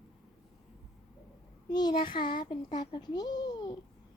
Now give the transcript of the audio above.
นี่นะคะเป็นตาแบบนี้